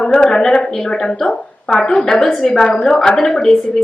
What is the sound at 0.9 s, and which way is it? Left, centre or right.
A woman's voice, left.